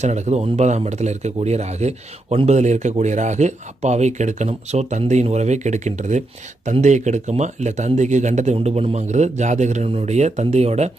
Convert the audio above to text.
நடக்குது. 9ஆம் இடத்துல இருக்கக்கூடிய ராகு, 9இல் இருக்கக்கூடிய ராகு அப்பாவை கெடுக்கணும். ஸோ தந்தையின் உறவை கெடுக்கின்றது. தந்தையை கெடுக்குமா இல்லை தந்தைக்கு கண்டத்தை உண்டு பண்ணுமாங்கிறது ஜாதகரனுடைய தந்தையோட.